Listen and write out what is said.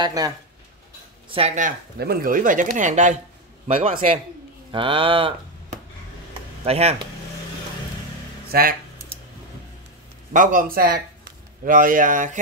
Sạc nè, sạc nè, để mình gửi về cho khách hàng đây. Mời các bạn xem. Đó. Đây ha. Sạc. Bao gồm sạc rồi.